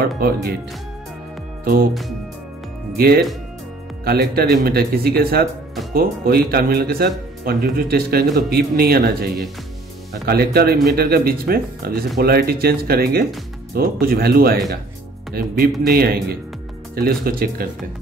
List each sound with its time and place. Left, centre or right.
0.0 s speech: right
1.6 s speech: right
3.0 s speech: right